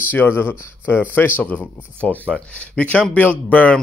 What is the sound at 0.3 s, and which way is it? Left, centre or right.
Speech, left.